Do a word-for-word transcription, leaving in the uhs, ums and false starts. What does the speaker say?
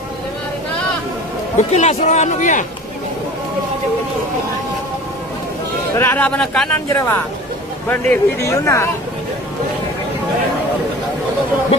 Betul lah suruh anu ya. Tidak ada penekanan jere, Pak. Bandi video na.